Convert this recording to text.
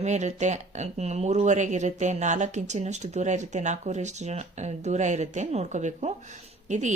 ಇರುತ್ತೆ, 3.5ಗೆ ಇರುತ್ತೆ, 4 ಇಂಚಿನಷ್ಟು ದೂರ ಇರುತ್ತೆ, 4.5 ದೂರ ಇರುತ್ತೆ, ನೋಡ್ಕೋಬೇಕು. ಇದು.